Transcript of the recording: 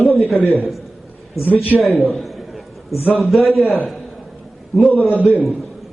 Шановні колеги, звичайно, завдання номер один.